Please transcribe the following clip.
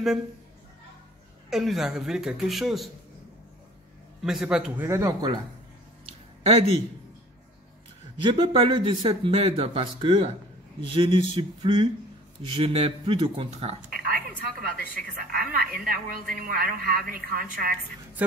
Elle-même, elle nous a révélé quelque chose. Mais c'est pas tout. Regardez encore là. Elle dit, je peux parler de cette merde parce que je n'y suis plus, je n'ai plus de contrat. I can talk about this shit because I'm not in that world anymore. I don't have any contracts. Ça